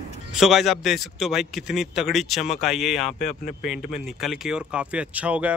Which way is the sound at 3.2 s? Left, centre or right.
Left.